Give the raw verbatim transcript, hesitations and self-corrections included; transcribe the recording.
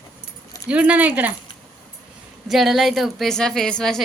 చూడు నాన్న, ఇక్కడ జడలు అయితే ఉప్పేసా, ఫేస్ వాష్.